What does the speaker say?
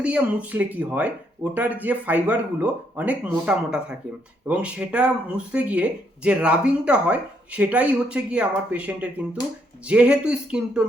দিয়ে মুছলে কি হয়, ওটার যে ফাইবারগুলো অনেক মোটা মোটা থাকে এবং সেটা মুছতে গিয়ে যে রাবিংটা হয় সেটাই হচ্ছে গিয়ে আমার পেশেন্টের কিন্তু যেহেতু স্কিন টোন।